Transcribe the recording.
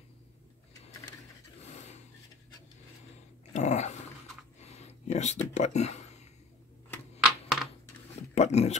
Ah, yes, the button. The button is